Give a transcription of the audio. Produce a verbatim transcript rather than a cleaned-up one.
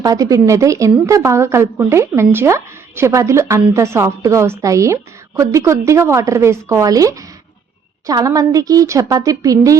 చపాతీ పిండిని అయితే ఎంత బాగా కలుపుకుంటే మంచిగా చపాతీలు అంత సాఫ్ట్గా వస్తాయి. కొద్ది కొద్దిగా వాటర్ వేసుకోవాలి. చాలామందికి చపాతీ పిండి.